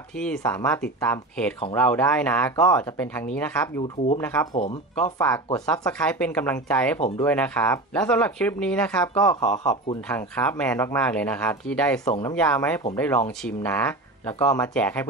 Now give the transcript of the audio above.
ที่สามารถติดตามเพจของเราได้นะ ก็จะเป็นทางนี้นะครับ YouTube นะครับผมก็ฝากกด Subscribe เป็นกำลังใจให้ผมด้วยนะครับ และสำหรับคลิปนี้นะครับ ก็ขอขอบคุณทางคราฟแมนมากๆเลยนะครับ ที่ได้ส่งน้ำยามาให้ผมได้ลองชิมนะ แล้วก็มาแจกให้